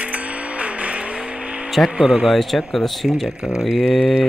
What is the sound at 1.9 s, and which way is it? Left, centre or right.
Speech, centre.